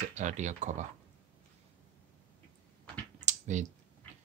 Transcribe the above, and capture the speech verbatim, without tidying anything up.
uh, rear cover with.